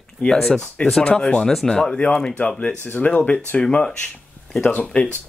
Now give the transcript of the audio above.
Yeah, it's a tough one, isn't it? Like with the arming doublets, it's a little bit too much. It doesn't. It's